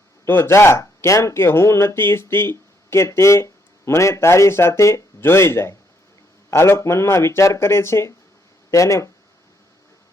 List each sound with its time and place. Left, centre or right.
0.3 s speech: left